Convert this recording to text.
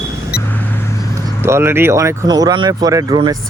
তো অলরেডি অনেকক্ষণ উড়ানোর পরে ড্রোনের।